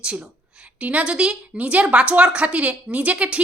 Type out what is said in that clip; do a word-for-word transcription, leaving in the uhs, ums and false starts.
ছিল। টিনা যদি নিজের বাঁচোয়ার খাতিরে নিজেকে ঠিক।